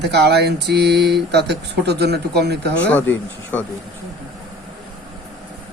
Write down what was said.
থেকে 2.5 ইঞ্চি, তাতে ছোটোর জন্য একটু কম নিতে হবে। 2.25 ইঞ্চি, 2.25 ইঞ্চি।